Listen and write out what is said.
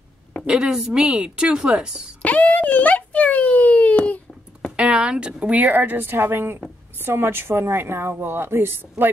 It is me, Toothless. And Lightfury! And we are just having so much fun right now. Well, at least,